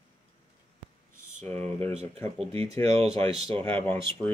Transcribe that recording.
So there's a couple details I still have on sprue.